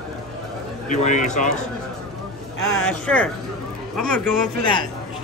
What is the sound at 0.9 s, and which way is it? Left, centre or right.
Speech, left.